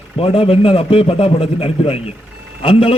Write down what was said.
போட்டா வெண்ண அப்பயே பட்டா போட்டாச்சுன்னு அனுப்பிடுவாங்க. அந்த அளவுக்கு.